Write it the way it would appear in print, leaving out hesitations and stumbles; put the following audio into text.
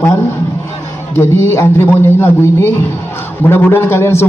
Jadi Andri mau nyanyi lagu ini. Mudah-mudahan kalian semua.